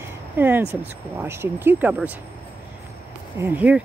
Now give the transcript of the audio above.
And some squash and cucumbers. And here,